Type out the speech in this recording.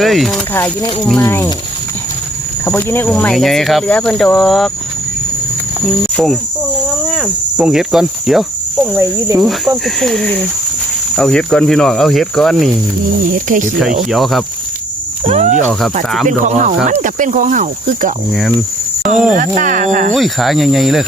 ย ค่ะอยู่ในอุ้มไม้เขาบอกอยู่ในอุ้มไม้ ใหญ่ๆครับ ก็สิบ่เหลือเพิ่นดอก นี่ ป้ง โป่งงาม ป้งเห็ดก่อนเดี๋ยว ๆโป่งไว้อยู่เลยก้อนกระปูนอยู่ เอาเห็ดก่อนพี่น้องเอาเห็ดก่อนนี่ นี่เห็ดไข่ เห็ดไข่ เขียว เขียวครับหมองเดียวครับ ปัดสิ สามเป็นของ ดอกครับ เฮามันก็เป็นของเฮาคือเก่า เงี้ยโอ้โหขาใหญ่ๆเลย